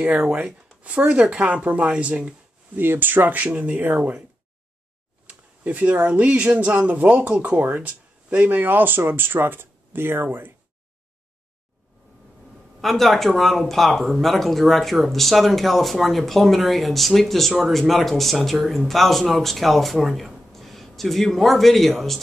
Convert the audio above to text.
Airway, further compromising the obstruction in the airway. If there are lesions on the vocal cords, they may also obstruct the airway. I'm Dr. Ronald Popper, Medical Director of the Southern California Pulmonary and Sleep Disorders Medical Center in Thousand Oaks, California. To view more videos,